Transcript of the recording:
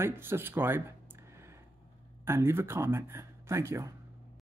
Like, subscribe, and leave a comment. Thank you.